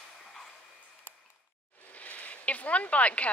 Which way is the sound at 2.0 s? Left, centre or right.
Left.